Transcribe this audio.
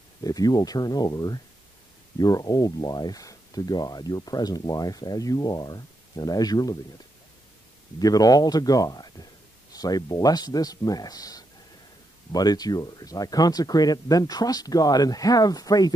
If you will turn over your old life to God, your present life as you are and as you're living it, give it all to God. Say, bless this mess, but it's yours. I consecrate it. Then trust God and have faith.